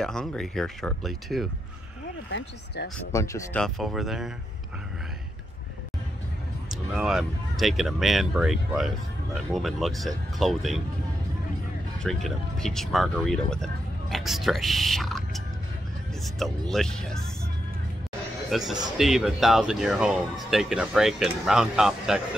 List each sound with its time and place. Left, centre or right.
0.0 s speech: centre
2.3 s speech: left
3.1 s speech: centre
3.6 s speech: centre
6.7 s speech: centre
12.0 s speech: centre
18.5 s speech: centre